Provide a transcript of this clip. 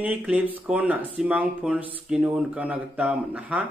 Clips-ko na·simang phone screen-o nikangna gita man·aha.